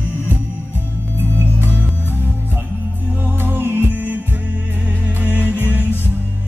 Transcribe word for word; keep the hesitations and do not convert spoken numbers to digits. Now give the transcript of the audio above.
田中的白翎。